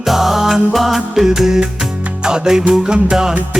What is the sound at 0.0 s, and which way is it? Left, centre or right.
Music, centre.